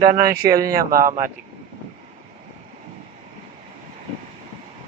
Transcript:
Ganda ng shell niya, mga kamatik.